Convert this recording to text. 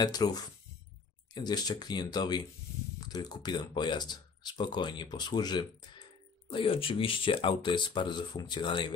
Więc jeszcze klientowi, który kupi ten pojazd, spokojnie posłuży. No i oczywiście auto jest bardzo funkcjonalne.